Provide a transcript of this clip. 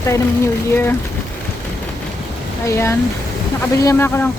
Tayo ng New Year. Ayan. Nakabili naman ako ng